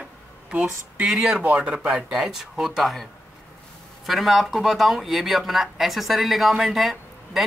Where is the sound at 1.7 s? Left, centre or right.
Centre.